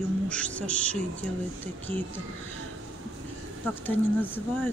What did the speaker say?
Муж Саши делает такие-то. Как-то они называются.